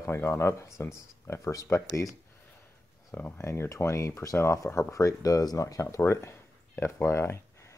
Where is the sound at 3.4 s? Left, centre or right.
Left.